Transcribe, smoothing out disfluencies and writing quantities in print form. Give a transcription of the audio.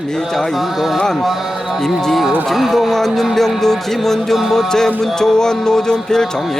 미자 임동환 임지우 김동환 윤병두 김은준 모체 문초원 노준필 정혜.